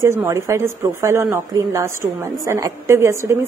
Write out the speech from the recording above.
He has modified his profile on Naukri in last 2 months, and active yesterday means.